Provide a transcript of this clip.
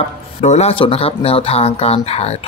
โดยล่าสุดนะครับแนวทางการถ่าย